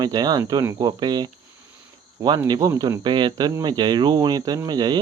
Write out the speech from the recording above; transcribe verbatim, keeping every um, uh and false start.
ไม่ใจอ่านจนกลัวเป วันที่ผมจนเปเติ้นไม่ใจรู้นี่เติ้นไม่ใจ